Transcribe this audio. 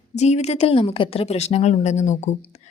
ജീവിതത്തിൽ നമുക്ക് എത്ര പ്രശ്നങ്ങളുണ്ടെന്ന് നോക്കൂ.